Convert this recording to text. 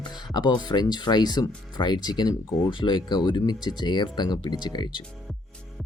അപ്പോൾ French ഫ്രൈസും fried ചിക്കനും കോൾസ്ലോയൊക്കെ ഒരുമിച്ച് ചേർത്തങ്ങ് പിടിച്ച് കഴിച്ചു.